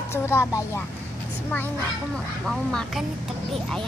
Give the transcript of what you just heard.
Surabaya. Semua ini aku mau makan, tapi ayah.